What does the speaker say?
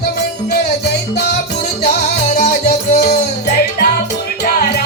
मंडळ जैतापूरच्या राजाचं. जैतापूरच्या.